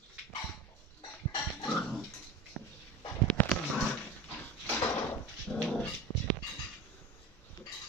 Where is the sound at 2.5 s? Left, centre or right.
Left.